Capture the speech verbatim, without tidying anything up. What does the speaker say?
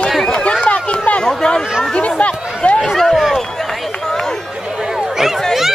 Kick back, kick back. Give it back. There you go.